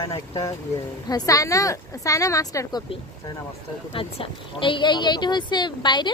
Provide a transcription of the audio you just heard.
একটা ইয়ে। হ্যাঁ, China master copy. China master copy. আচ্ছা, এইটা হচ্ছে বাইরের।